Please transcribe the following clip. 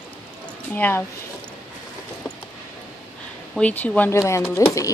We have Way to Wonderland Lizzie.